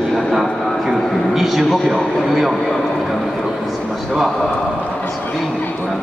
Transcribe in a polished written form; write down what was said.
新潟9分25秒94。以下の記録につきましては、またスクリーンご覧。